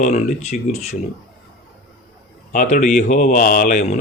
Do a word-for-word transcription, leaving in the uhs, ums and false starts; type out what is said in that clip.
నుండి చిగుర్చును. అతడు యెహోవా ఆలయమును.